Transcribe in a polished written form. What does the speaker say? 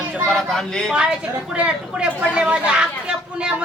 परात आणली. पायाचे तुकडे तुकडे पडले माझ्या अख्ख्या पुण्यामध्ये.